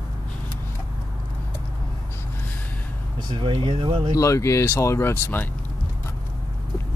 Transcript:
This is where you get the welly. Low gears, high revs, mate.